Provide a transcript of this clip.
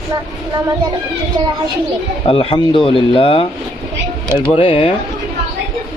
নামাজের উচ্চস্বরে হাসিলে। আলহামদুলিল্লাহ। এরপরে।